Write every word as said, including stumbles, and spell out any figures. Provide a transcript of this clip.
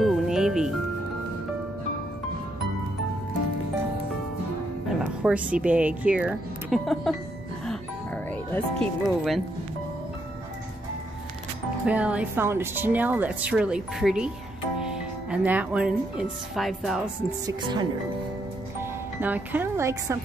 Ooh, navy. I have a horsey bag here. All right, let's keep moving. Well, I found a Chanel that's really pretty, and that one is five thousand six hundred. Now, I kind of like something.